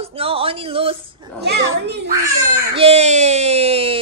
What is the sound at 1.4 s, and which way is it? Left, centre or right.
Speech, right.